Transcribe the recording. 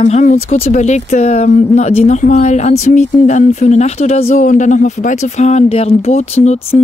Haben wir uns kurz überlegt, die nochmal anzumieten, dann für eine Nacht oder so und dann nochmal vorbeizufahren, deren Boot zu nutzen.